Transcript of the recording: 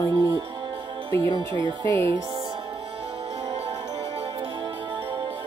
Me, but you don't show your face.